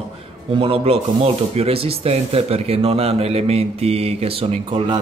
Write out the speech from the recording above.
Un monoblocco molto più resistente perché non hanno elementi che sono incollati.